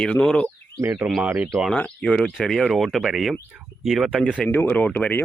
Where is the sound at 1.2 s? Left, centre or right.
Right.